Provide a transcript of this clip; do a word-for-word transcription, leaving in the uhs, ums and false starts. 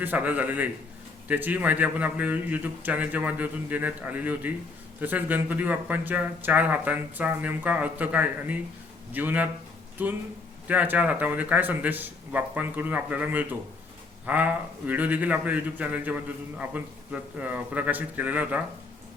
सादर झालेले आहे, त्याचीही माहिती आपण आपल्या यूट्यूब चॅनलच्या माध्यमातून देण्यात आलेली होती. तसेच गणपती बाप्पांच्या चार हातांचा नेमका अर्थ काय आणि जीवनातून त्या चार हातामध्ये काय संदेश बाप्पांकडून आपल्याला मिळतो, हा व्हिडिओ देखील आपल्या यूट्यूब चॅनलच्या माध्यमातून आपण प्र प्रकाशित केलेला होता.